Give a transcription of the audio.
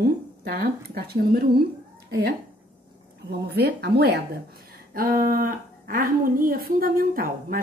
Tá? A cartinha número 1 é, vamos ver, a moeda. A harmonia é fundamental, mas